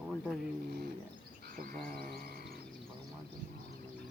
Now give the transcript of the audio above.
ఉంటుంది. భగవంతుడు.